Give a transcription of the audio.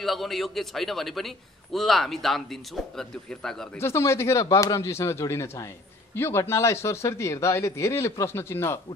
लगाउन योग्य छैन भने पनि उसलाई हामी दान दिन्छौँ र त्यो फिर्ता गर्दैछौँ। जस्तो म यतिखेर बाबुरामजीसँग जोडिन चाहेँ, यो घटनालाई सरसर्ती हेर्दा अहिले धेरैले प्रश्न चिन्ह।